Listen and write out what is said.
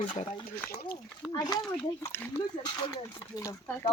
ಅದೇ.